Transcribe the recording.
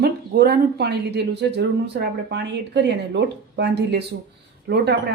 ગોરાનું જ પાણી લીધેલું છે. જરૂર અનુસાર આપણે પાણી એડ કરી અને લોટ બાંધી લેશું. લોટ આપણે.